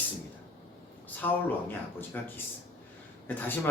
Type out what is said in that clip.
기스입니다. 사울 왕의 아버지가 기스. 다시